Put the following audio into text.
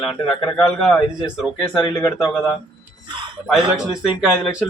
అంటే రకరకాలుగా ఇది చేస్తారు. ఒకేసారి ఇల్లు కడతావు కదా, 5 లక్షలు ఇస్తే ఇంకా 5 లక్షలు.